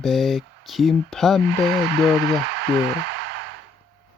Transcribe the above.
Kimpembe 4 attı.